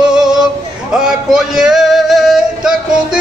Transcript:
A colheita com